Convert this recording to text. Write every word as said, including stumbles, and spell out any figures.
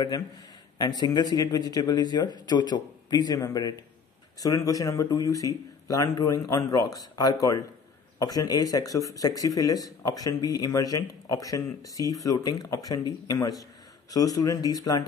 Them. And single seeded vegetable is your chocho. Please remember it. Student, question number two, you see, plant growing on rocks are called. Option A, saxophilous, option B, emergent, option C, floating, option D, emerged. So student, these plant